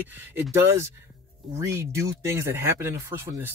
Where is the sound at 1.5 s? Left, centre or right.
Centre.